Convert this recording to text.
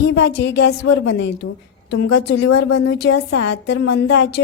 ही भाजी गॅसवर बनवतो. तुमका चुलीवर बनवची असा तर मंद आचेवर.